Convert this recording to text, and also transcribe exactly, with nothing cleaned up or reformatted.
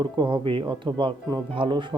হবে অথবা কোনো ভালো।